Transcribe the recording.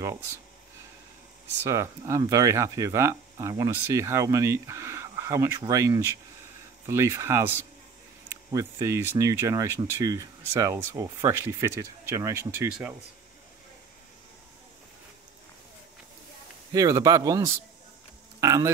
Volts. So I'm very happy with that. I want to see how much range the Leaf has with these new Generation 2 cells, or freshly fitted Generation 2 cells. Here are the bad ones, and